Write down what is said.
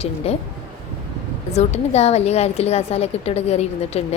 ഉണ്ട്. സൂട്ടൻ ഇതാ വലിയ കാര്യത്തിൽ കസാലൊക്കെ ഇട്ടിവിടെ കയറി ഇരുന്നിട്ടുണ്ട്.